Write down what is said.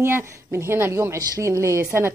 من هنا اليوم 20 لسنة.